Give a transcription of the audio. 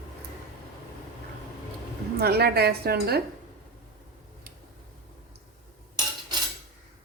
നല്ല ടേസ്റ്റ് ഉണ്ട്.